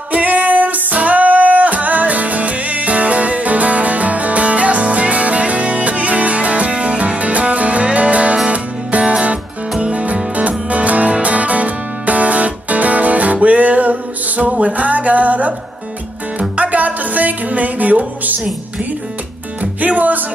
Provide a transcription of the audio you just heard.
Inside. Yes, he did. Well, so when I got up, I got to thinking maybe old St. Peter, he wasn't.